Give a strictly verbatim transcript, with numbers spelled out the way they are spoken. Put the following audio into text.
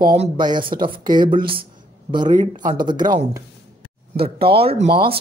Formed by a set of cables buried under the ground. The tall mast.